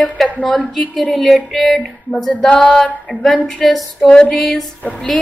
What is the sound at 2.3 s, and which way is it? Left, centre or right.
Speech, left.